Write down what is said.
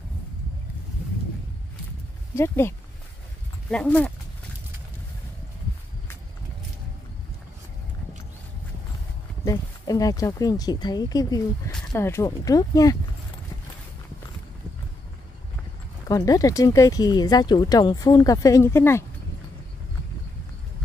Rất đẹp, lãng mạn. Đây, em Nga cho quý anh chị thấy cái view ruộng trước nha. Còn đất ở trên cây thì gia chủ trồng full cà phê như thế này.